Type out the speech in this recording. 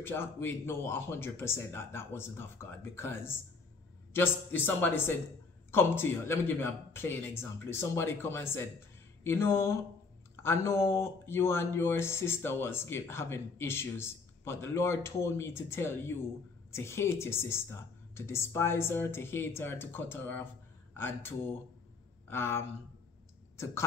We know 100% that that wasn't of God, because just if somebody said, come to you, let me give you a plain example. If somebody come and said, you know, I know you and your sister was having issues, but the Lord told me to tell you to hate your sister, to despise her, to hate her, to cut her off, and to